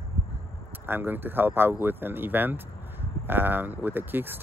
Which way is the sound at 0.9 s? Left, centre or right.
Right.